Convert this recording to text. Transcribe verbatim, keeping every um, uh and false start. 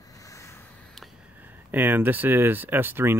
And this is S three.